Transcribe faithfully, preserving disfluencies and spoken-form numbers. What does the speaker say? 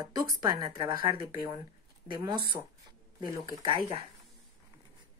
A Tuxpan a trabajar de peón, de mozo, de lo que caiga.